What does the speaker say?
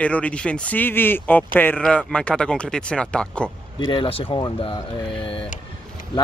Errori difensivi o per mancata concretezza in attacco? Direi la seconda.